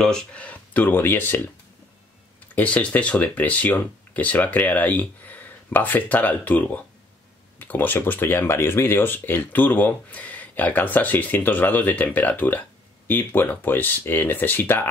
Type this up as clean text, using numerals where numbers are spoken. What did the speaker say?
Los turbodiesel. Ese exceso de presión que se va a crear ahí va a afectar al turbo. Como os he puesto ya en varios vídeos, el turbo alcanza 600 grados de temperatura y bueno, pues necesita